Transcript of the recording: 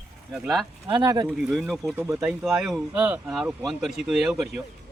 રગલા. હા, ના. તું હિરોઈન નો ફોટો બતાવીને તો આવ્યો હા. અને હારો ફોન કરશી તો એવું કરશો.